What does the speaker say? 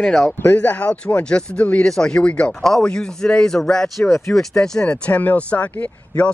It out. But this is a how-to on just to delete it, so here we go. All we're using today is a ratchet with a few extensions and a 10 mil socket. You also